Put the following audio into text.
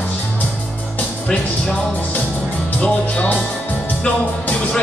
Prince Charles, Lord Charles. No, it was.